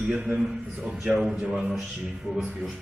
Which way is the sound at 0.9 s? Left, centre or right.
Centre.